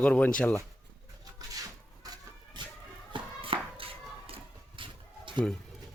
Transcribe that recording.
করবো ইনশাল্লাহ। হুম।